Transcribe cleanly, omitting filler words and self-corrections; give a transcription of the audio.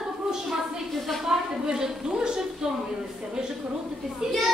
Попрошу вас вийти за парти, ви вже дуже втомилися, ви вже крутитеся.